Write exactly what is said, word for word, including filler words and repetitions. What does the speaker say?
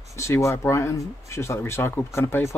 See White Brighton, it's just like the recycled kind of paper.